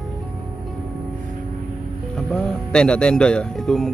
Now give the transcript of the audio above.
Apa tenda-tenda ya, itu.